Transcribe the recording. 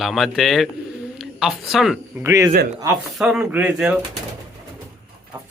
আমাদের আফসান গ্রেজেল, আফসান গ্রেজেল।